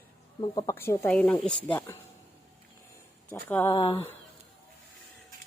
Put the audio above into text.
Magpapaksiw tayo ng isda. Tsaka.